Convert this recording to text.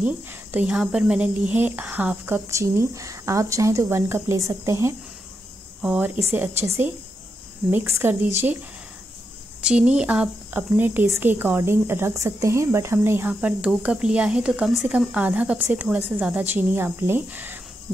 तो यहाँ पर मैंने ली है हाफ कप चीनी, आप चाहें तो 1 कप ले सकते हैं। और इसे अच्छे से मिक्स कर दीजिए। चीनी आप अपने टेस्ट के अकॉर्डिंग रख सकते हैं, बट हमने यहाँ पर 2 कप लिया है तो कम से कम आधा कप से थोड़ा सा ज़्यादा चीनी आप लें।